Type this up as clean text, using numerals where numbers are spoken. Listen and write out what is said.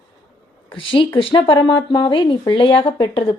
ஸ்ரீ கிருஷ்ண பரமாத்மாவே நீ பிள்ளையாக பெற்றது.